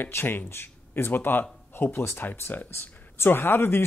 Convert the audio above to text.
Change, is what the hopeless type says. So how do these